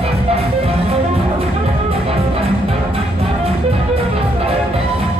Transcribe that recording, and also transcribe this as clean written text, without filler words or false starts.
(no speech)